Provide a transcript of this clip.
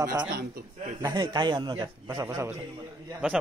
आता. आणतो. नाही, काही आणू नका. बसा बसा बसा बसा.